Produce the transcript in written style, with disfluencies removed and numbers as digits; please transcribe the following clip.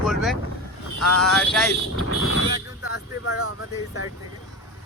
বলবে। আর গাইস, একজন তো আসতেই পারো আমাদের এই সাইড থেকে।